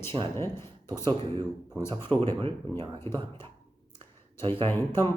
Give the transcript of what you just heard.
칭하는 독서교육 봉사 프로그램을 운영하기도 합니다. 저희가 인턴